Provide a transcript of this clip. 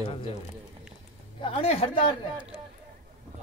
अणे हरदार रे।